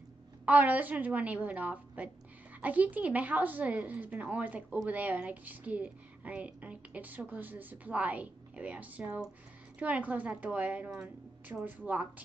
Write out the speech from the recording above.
Oh no, this one's one neighborhood off, but I keep thinking my house has been always like over there, and I just get it's so close to the supply area. So I don't want to close that door. I don't want doors locked.